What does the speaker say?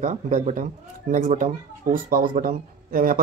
Back button, next button, pause button, यहाँ पर।